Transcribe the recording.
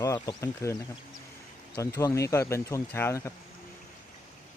ก็ตกทั้งคืนนะครับ ตอนช่วงนี้ก็เป็นช่วงเช้านะครับ